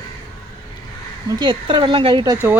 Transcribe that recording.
എനിക്ക് എത്ര വെള്ളം കഴിയിട്ടാ.